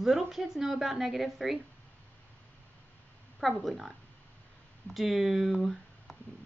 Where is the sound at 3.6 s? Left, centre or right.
Centre.